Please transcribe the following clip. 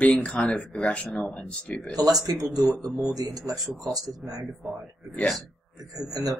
Being kind of irrational and stupid. The less people do it, the more the intellectual cost is magnified. Because and the